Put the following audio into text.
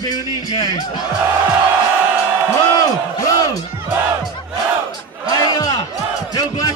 Veio ninguém. Oh, oh. Aí, ó, eu gosto.